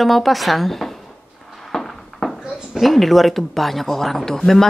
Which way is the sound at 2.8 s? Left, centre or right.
Centre.